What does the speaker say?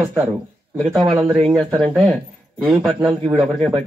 వస్తారు. మిగతా వాళ్ళందరూ ఏం చేస్తారంటే ఏమి పట్టినందుకు వీడు ఒకరికే.